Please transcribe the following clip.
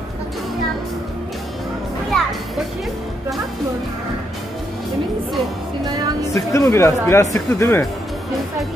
Bakayım, rahat mı? Emin misin? Senin ayağın Sıktı mı biraz? Biraz sıktı değil mi? Senin sanki.